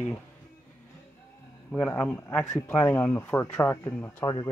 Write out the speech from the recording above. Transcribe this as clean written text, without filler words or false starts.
I'm actually planning on for a track in the target.